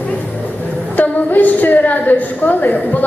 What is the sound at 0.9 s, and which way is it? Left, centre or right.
A woman's voice, left.